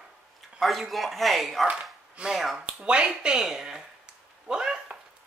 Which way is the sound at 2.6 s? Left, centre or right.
Right.